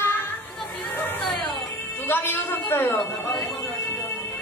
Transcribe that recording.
누가 비웃었어요? 누가 비웃었어요?